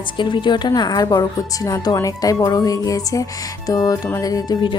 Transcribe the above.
আজকের ভিডিওটা না আর বড় করছি না, তো অনেকটাই বড় হয়ে গিয়েছে। তো তোমাদের যদি ভিডিও।